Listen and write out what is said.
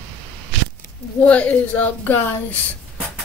What is up, guys?